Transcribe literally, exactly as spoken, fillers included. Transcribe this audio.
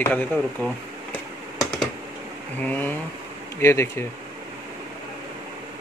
दिखा देता हूँ, रुको। हम्म ये देखिए।